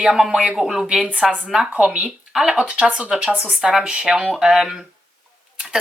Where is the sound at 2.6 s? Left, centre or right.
Right.